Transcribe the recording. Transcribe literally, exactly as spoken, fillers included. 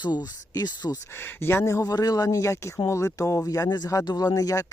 Ісус, Ісус. Я не говорила ніяких молитов, я не згадувала ніяк.